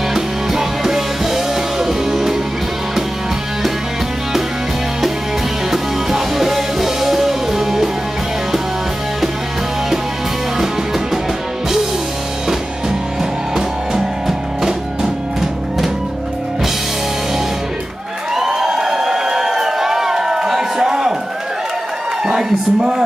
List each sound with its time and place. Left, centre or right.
0.1 s music: centre
5.7 s music: centre
13.6 s music: centre
18.3 s crowd: centre
22.2 s a sound: centre